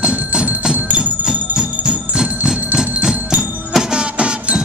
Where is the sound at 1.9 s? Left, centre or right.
Centre.